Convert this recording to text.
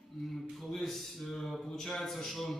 Колись виходить, що.